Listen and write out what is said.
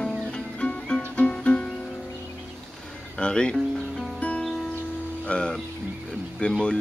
Un ré bémol.